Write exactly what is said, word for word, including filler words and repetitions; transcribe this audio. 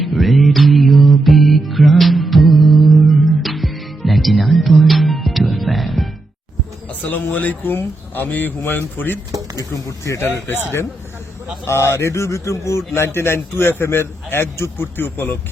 Radio Bikrampur ninety-nine point two F M. আসসালামু আলাইকুম, আমি হুমায়ুন ফরিদ, বিক্রমপুর থিয়েটারের president. Radio Bikrampur ninety nine two F M এর এক যুগ পূর্তি উপলক্ষে।